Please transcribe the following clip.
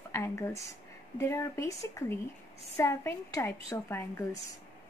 Angles. There are basically 7 types of angles.